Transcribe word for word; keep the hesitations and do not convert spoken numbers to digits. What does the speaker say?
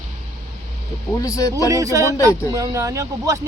ते पोलीस आहेत का नेमके गुंड आहेत? नेमकं बॉस.